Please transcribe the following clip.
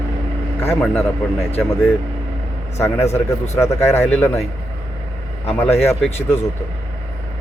काय म्हणणार आपण याच्यामध्ये? सांगण्यासारखं दुसरं आता काय राहिलेलं नाही. आम्हाला हे अपेक्षितच होतं.